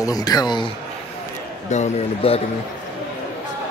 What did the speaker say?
Them down there in the back of me.